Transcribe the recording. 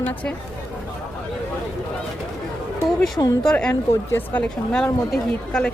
আছে। খুবই সুন্দর and gorgeous collection, মেলার মধ্যে হিট কালেকশন।